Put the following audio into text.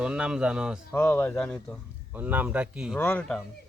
ওর নাম জানোস? হ্যাঁ ভাই, জানি তো। ওর নামটা কি? Donald Trump.